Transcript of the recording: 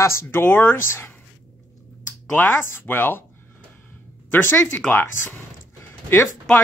Doors, glass, well, they're safety glass. If by